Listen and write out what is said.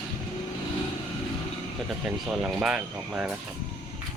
ก็จะเป็นโซนหลังบ้านออกมานะครับ